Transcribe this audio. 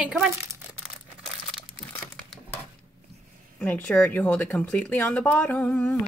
Come on. Make sure you hold it completely on the bottom.